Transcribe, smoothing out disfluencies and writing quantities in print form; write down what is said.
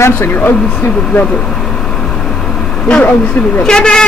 Grandson, your ugly stupid brother. Where's your ugly stupid brother? Trevor!